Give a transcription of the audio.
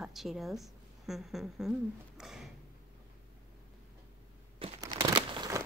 Hot Cheetos.